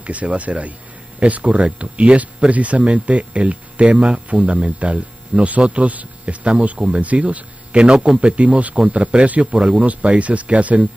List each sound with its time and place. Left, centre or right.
0.0 s speech: right